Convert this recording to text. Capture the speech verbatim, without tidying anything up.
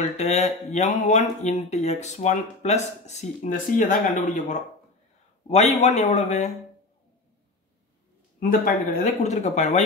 M one into X one plus C. இந்த சியை தான் கண்டுபிடிக்க போகிறோம். ஒய் ஒன் எவ்வளவு? இந்த பாயிண்ட் கிடையாது, கொடுத்துருக்க பாயிண்ட். ஒய்.